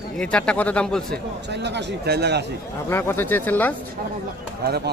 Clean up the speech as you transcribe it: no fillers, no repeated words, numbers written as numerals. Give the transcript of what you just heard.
এই চারটা কত দাম বলছে? 4 লাখ 80। 4 লাখ 80। আপনার কত চেয়েছেন লাস্ট? 5.5।